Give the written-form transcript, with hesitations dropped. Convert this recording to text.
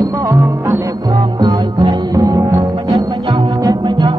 បងដាក់លេខខ្នងឲ្យស្រី មញ៉មញក់មញ៉មញក់។